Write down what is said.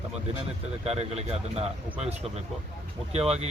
ತಮ್ಮ ದಿನನಿತ್ಯದ ಕಾರ್ಯಗಳಿಗೆ ಅದನ್ನು ಉಪಯೋಗಿಸ್ಕೋಬೇಕು. ಮುಖ್ಯವಾಗಿ.